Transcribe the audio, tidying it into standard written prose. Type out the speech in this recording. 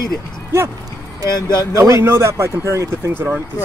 It. Yeah. And we know that by comparing it to things that aren't the